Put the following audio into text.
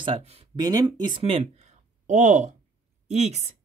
Benim ismim O, X.